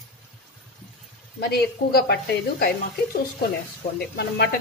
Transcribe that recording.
మరి ఎక్కువగా పట్టేది కైమాకి, చూసుకొని వేసుకోండి. మనం మటన్.